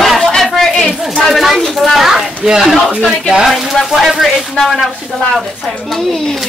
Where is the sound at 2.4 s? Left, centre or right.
Centre.